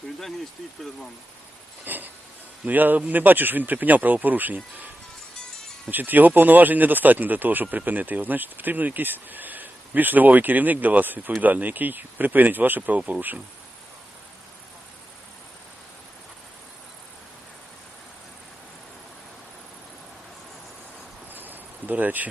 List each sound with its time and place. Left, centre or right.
1.8 s a sound: right
2.6 s speech: right
5.9 s speech: right
21.3 s cricket: right